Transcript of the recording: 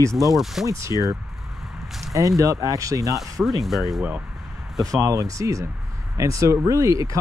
These lower points here end up actually not fruiting very well the following season. And so it really,